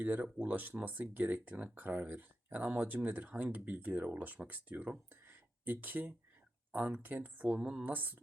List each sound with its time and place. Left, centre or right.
0.0 s speech: right
5.2 s a sound: right
6.7 s speech: right
7.6 s speech: centre
7.9 s speech: right